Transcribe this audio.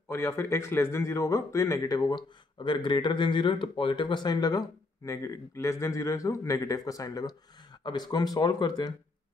और या फिर x less than 0 होगा तो ये नेगेटिव होगा। अगर ग्रेटर देन 0 है तो पॉजिटिव का साइन लगा, लेस देन 0 है तो नेगेटिव का साइन लगा। अब इसको हम सॉल्व करते हैं।